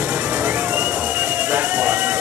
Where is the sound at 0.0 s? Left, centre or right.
Centre.